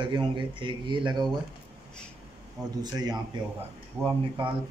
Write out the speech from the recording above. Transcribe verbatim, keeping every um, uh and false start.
लगे होंगे, एक ये लगा हुआ है और दूसरा यहाँ पे होगा, वो हम निकाल।